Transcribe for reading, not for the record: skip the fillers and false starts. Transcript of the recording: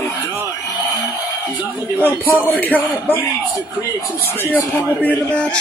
Done. He's not looking like Punk with a counter. He needs to create some space. CM Punk will be in the match.